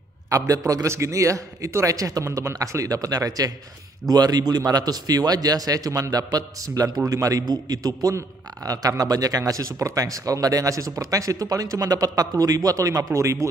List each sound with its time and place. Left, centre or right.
0.3 s a man's voice: right
0.8 s a man's voice: right
2.3 s a man's voice: right